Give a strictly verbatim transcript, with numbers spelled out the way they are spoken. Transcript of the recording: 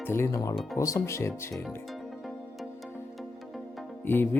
తెలియని వాళ్ళ కోసం షేర్ చేయండి. ఈ.